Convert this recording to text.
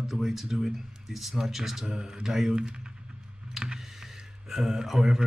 The way to do it. It's not just a diode. However,